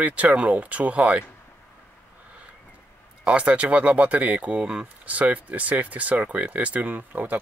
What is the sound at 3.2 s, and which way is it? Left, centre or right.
Speech, right.